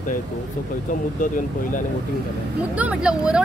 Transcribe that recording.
तूं सो खंयचो मुद्दो तुवें पळयलो आनी वोटींग केलें? मुद्दो म्हटल्यार ओवरऑल.